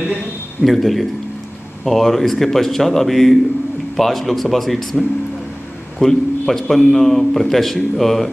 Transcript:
निर्दलीय थे। और इसके पश्चात अभी 5 लोकसभा सीट्स में कुल 55 प्रत्याशी।